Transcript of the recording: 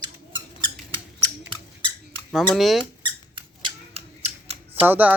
Mamuni, Sawda.